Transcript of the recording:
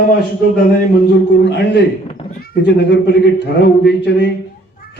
आशुतोष दादांनी मंजूर करून आणले, त्याचे नगरपालिकेत ठराव द्यायचे नाही.